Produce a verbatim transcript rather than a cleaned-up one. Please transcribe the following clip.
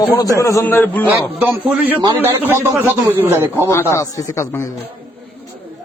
কখনো জীবনের জন্য ভুল না। একদম মানে ডাইরেক্ট খতম খতম হয়ে যাবে ডাইরেক্ট, খবরদার। কাজ কাজ ভেঙে যাবে।